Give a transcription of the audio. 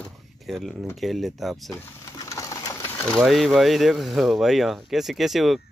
खेल खेल लेता आपसे। भाई भाई देखो भाई, हाँ कैसे कैसे।